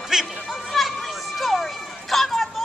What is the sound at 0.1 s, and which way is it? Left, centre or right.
Music, centre.